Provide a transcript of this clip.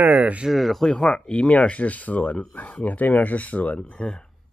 是绘画，一面是诗文。你看这面是诗文。